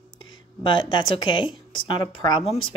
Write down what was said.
But that's okay. It's not a problem,